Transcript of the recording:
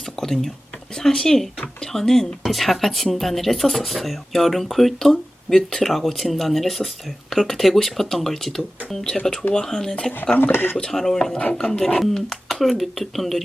했었거든요. 사실 저는 제 자가 진단을 했었었어요. 여름 cool tone mute라고 진단을 했었어요. 그렇게 되고 싶었던 걸지도. 제가 좋아하는 색감 그리고 잘 어울리는 색감들이 cool mute tone들이.